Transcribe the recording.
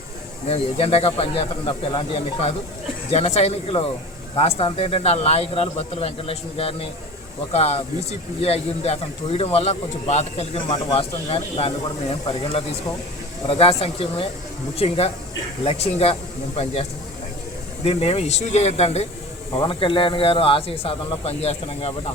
మేము ఎజెండాగా పనిచేస్తున్నాం తప్ప ఎలాంటివన్నీ కాదు. జన సైనికులు కాస్త అంత ఏంటంటే వాళ్ళ నాయకురాలు బత్తుల వెంకటలక్ష్మి గారిని ఒక బీసీపీఏ అయ్యింది అతను తోయడం వల్ల కొంచెం బాధ కలిగిన మాట వాస్తవం. కానీ దాన్ని కూడా మేము పరిగణలో తీసుకోం. ప్రజా సంక్షేమమే ముఖ్యంగా లక్ష్యంగా మేము పనిచేస్తాం. దీన్ని ఏమి ఇష్యూ చేయొద్దండి. పవన్ కళ్యాణ్ గారు ఆశయ సాధనలో పనిచేస్తున్నాం కాబట్టి.